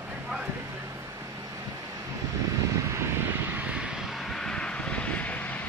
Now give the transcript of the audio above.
I can probably reach it.